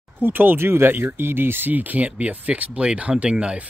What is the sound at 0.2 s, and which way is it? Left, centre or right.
Speech, right.